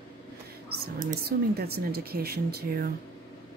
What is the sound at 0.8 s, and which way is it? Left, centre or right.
Speech, right.